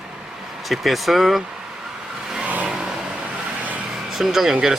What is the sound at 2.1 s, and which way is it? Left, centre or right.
Vehicle, centre.